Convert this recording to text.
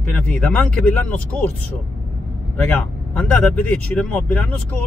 Appena finita, ma anche per l'anno scorso, raga, andate a vedere Ciro Immobile l'anno scorso.